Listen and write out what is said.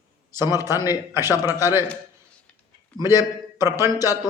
समर्थांनी अशा प्रकारे म्हणजे प्रपंचातून.